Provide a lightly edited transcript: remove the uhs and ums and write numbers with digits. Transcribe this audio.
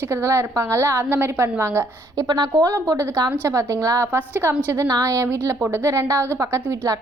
வச்சுக்கிறதெல்லாம் இருப்பாங்கல்ல, அந்த மாதிரி பண்ணுவாங்க. இப்போ நான் கோலம் போட்டது காமிச்சேன் பார்த்தீங்களா? ஃபஸ்ட்டு காமிச்சது நான் என் வீட்டில் போட்டது, ரெண்டாவது பக்கத்து வீட்டில்.